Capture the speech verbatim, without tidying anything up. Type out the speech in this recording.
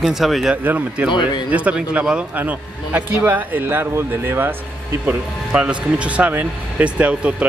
Quién sabe, ya, ya lo metieron, ¿verdad? No, bebé, no, ya está bien clavado. Ah, no. No, no Aquí va el árbol de levas. Y por, para los que muchos saben, este auto trae